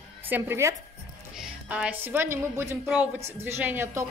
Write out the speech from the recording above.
Всем привет! Сегодня мы будем пробовать движение топ.